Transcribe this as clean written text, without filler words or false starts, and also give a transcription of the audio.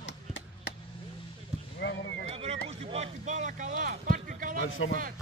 Ρε, πούστη, πάρ' την μπάλα καλά, πάρ' την καλά. Βάλε σώμα.